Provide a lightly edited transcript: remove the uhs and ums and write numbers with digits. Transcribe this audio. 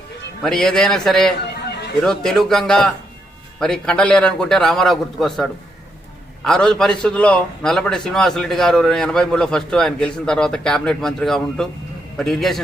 మరి ఏదైనా సరే ఈరోజు తెలుగు గంగా మరి కండలేరు అనుకుంటే రామారావు గుర్తుకొస్తాడు. ఆ రోజు పరిస్థితుల్లో నల్లపరెడ్డి శ్రీనివాసరెడ్డి గారు 83లో ఫస్ట్ ఆయన గెలిచిన తర్వాత క్యాబినెట్ మంత్రిగా ఉంటూ మరి ఇరిగేషన్.